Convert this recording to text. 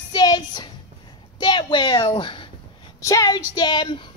That will charge them.